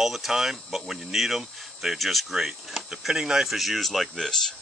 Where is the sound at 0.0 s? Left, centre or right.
Centre.